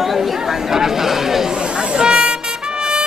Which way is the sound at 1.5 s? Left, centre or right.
Right.